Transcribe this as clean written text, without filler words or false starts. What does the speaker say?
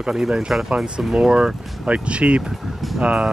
On eBay and try to find some more like cheap